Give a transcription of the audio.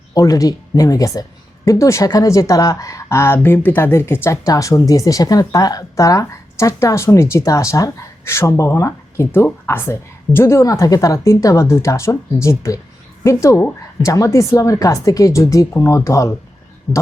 Already নেমে গেছে। কিন্তু সেখানে যে তারা বিএনপি তাদেরকে 4টা আসন দিয়েছে, সেখানে তারা 4টা আসনই জিতে আসার সম্ভাবনা কিন্তু আছে। যদিও না থাকে, তারা 3টা বা 2টা আসন জিতবে। কিন্তু জামাত ইসলামের কাছ থেকে যদি কোনো দল